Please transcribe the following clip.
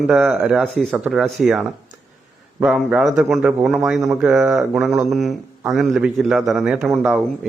രാശി ശത്രുരാശിയാണ്. അപ്പം വ്യാഴത്തെ കൊണ്ട് പൂർണ്ണമായും നമുക്ക് ഗുണങ്ങളൊന്നും അങ്ങനെ ലഭിക്കില്ല. ധനനേട്ടമുണ്ടാവും.